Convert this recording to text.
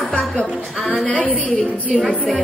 Back up. And now you see we can see singing.